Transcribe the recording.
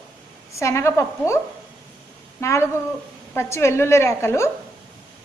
శనగపప్పు, 4 పచ్చి వెల్లుల్లి రేకలు.